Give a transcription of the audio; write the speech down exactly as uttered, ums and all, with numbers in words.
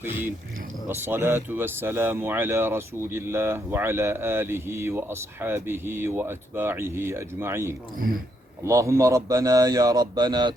Ve salatu ve selamu ala Resulillah ve ala alihi ve ashabihi ve etba'ihi ecma'in. Allahümme Rabbena ya Rabbena.